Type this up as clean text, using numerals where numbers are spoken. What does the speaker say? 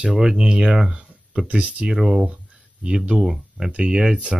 Сегодня я потестировал еду. Это яйца.